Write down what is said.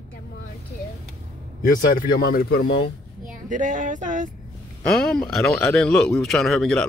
Them on too. You excited for your mommy to put them on? Yeah. Did they have her size? I didn't look. We was trying to hurry and get out.